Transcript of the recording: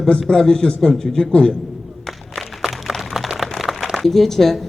Bezprawie się skończy. Dziękuję. Wiecie.